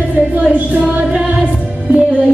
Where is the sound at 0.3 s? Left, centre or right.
Right.